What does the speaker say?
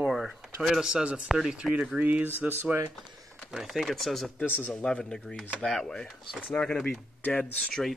Toyota says it's 33 degrees this way, and I think it says that this is 11 degrees that way. So it's not going to be dead straight.